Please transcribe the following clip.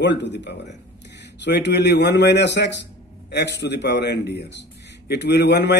Whole to the power n. So it will be 1 minus x, x to the power n dx. It will 1.